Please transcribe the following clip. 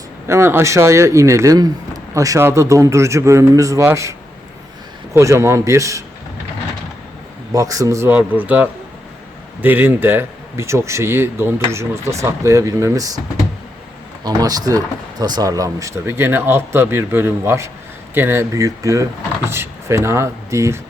Hemen aşağıya inelim. Aşağıda dondurucu bölümümüz var. Kocaman bir box'ımız var burada. Derin de birçok şeyi dondurucumuzda saklayabilmemiz amaçlı tasarlanmış tabi. Gene altta bir bölüm var. Gene büyüklüğü hiç fena değil.